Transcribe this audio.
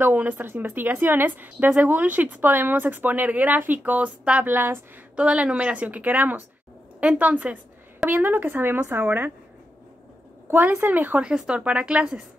Nuestras investigaciones. Desde Google Sheets podemos exponer gráficos, tablas, toda la numeración que queramos. Entonces, sabiendo lo que sabemos ahora, ¿cuál es el mejor gestor para clases?